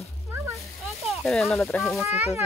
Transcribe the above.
Pero ya no la trajimos, entonces.